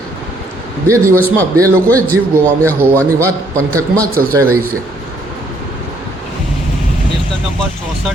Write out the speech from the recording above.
2 દિવસમાં બે લોકોએ જીવ ગુમાવ્યા હોવાની વાત પંથકમાં ચર્ચાઈ રહી છે. Station number 64.